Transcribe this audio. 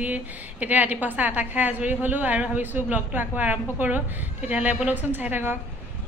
এতিয়া ৰাতিপুৱা চাহ তাহ খাই আজৰি হ'লোঁ আৰু ভাবিছোঁ ব্লগটো আকৌ আৰম্ভ কৰোঁ। তেতিয়াহ'লে ব'লকচোন চাই থাকক।